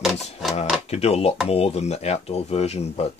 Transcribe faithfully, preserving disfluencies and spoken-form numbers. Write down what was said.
Uh, can do a lot more than the outdoor version, but